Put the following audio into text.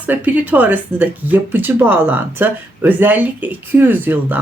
Ve Plüto arasındaki yapıcı bağlantı özellikle 200 yıldan